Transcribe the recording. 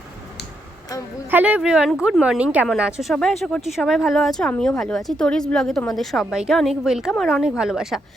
Hello everyone, good morning. কেমন আছো সবাই? আশা করছি সবাই ভালো আছো, আমিও ভালো আছি। তরিস ব্লগে তোমাদের সবাইকে অনেক welcome আর অনেক ভালোবাসা।